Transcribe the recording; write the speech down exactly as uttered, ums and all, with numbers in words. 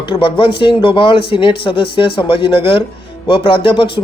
Doctor भगवान Singh डोभाळ, Senate सदस्य, संभाजीनगर व प्राध्यापक.